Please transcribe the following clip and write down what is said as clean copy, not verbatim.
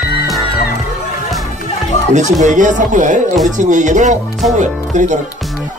우리 친구에게 선물, 우리 친구에게도 선물 드리도록.